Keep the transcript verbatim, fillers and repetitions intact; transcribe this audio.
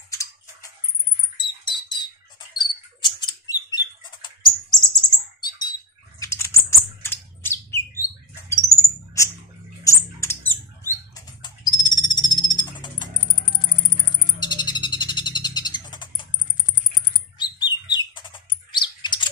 (no speech)